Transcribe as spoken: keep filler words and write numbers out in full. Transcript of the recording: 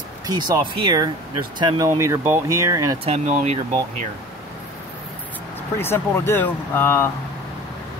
Piece off here, there's a ten millimeter bolt here and a ten millimeter bolt here. It's pretty simple to do. Uh,